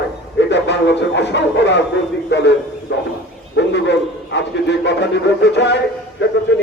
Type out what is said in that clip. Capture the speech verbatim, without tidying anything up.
এটা বাংলাদেশের অসংখ্য রাজনৈতিক দলের দফা। বন্ধুগণ, আজকে যে কথাটি বলতে চাই সেটা হচ্ছে।